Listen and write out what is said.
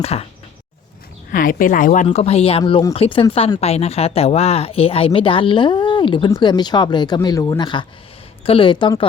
ค่ะ หายไปหลายวันก็พยายามลงคลิปสั้นๆไปนะคะ แต่ว่า AI ไม่ดันเลย หรือเพื่อนๆไม่ชอบเลยก็ไม่รู้นะคะ ก็เลยต้องกลับ